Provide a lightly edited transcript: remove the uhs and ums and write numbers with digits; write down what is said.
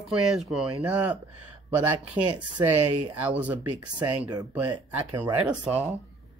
Girlfriends growing up, but I can't say I was a big singer, but I can write a song.